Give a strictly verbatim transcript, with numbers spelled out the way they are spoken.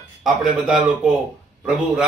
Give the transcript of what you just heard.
આપણે બધા લોકો પ્રભુ.